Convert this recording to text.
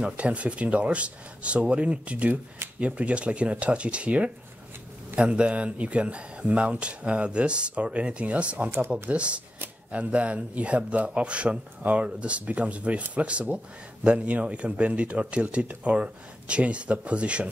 $10, $15. So what you need to do, you have to just like, touch it here, and then you can mount this or anything else on top of this, and then you have the option, or this becomes very flexible. Then you can bend it or tilt it or change the position.